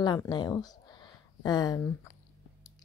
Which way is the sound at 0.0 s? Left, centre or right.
Centre.